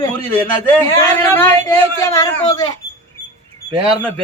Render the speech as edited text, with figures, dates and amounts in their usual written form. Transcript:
புரியல, என்னது? பேச்சே வரப்போகுது. பேரன.